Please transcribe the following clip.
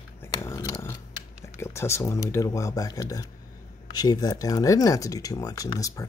Like on that Giltesa one we did a while back, I had to shave that down. I didn't have to do too much in this part.